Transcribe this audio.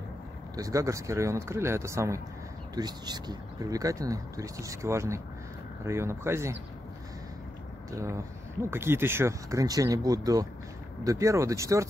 То есть Гагарский район открыли, а это самый туристически привлекательный, туристически важный район Абхазии. Ну, какие-то еще ограничения будут до 1, до 4.